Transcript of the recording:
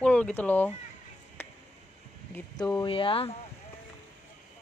Full gitu loh. Gitu ya.